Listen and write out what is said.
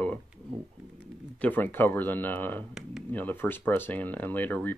Different cover than you know, the first pressing and later.